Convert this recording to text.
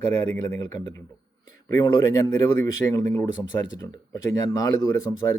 ആരെങ്കിലും നിങ്ങൾ കണ്ടിട്ടുണ്ടോ? പ്രിയമുള്ളവരെ, ഞാൻ നിരവധി വിഷയങ്ങൾ നിങ്ങളോട് സംസാരിച്ചിട്ടുണ്ട്. പക്ഷേ ഞാൻ നാളിതുവരെ സംസാരിച്ച